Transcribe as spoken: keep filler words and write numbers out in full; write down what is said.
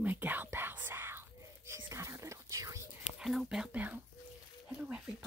My gal pal Sal. She's got a little chewy. Hello, Belle Belle. Hello, everybody.